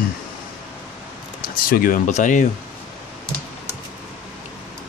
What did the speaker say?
Отстегиваем батарею.